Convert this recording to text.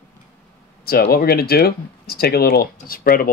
So what we're going to do is take a little spreadable